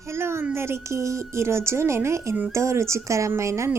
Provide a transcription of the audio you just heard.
hello అందరికీ, ఈరోజు నేను ఎంతో రుచికరమైన